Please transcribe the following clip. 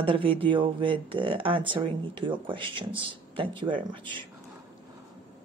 Video with answering to your questions. Thank you very much.